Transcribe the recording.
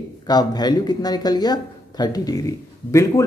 का वैल्यू कितना निकल गया, 30 डिग्री। बिल्कुल।